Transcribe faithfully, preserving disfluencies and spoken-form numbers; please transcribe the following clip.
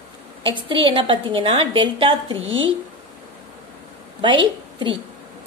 X three என்ன பார்த்தீங்கன்னா delta three by three.